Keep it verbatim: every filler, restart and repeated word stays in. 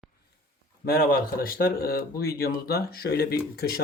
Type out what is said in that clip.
Merhaba arkadaşlar. Bu videomuzda şöyle bir köşe